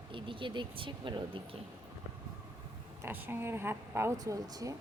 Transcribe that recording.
এদিকে দেখছে একবার ওদিকে, তার সঙ্গে হাত পাও চলছে।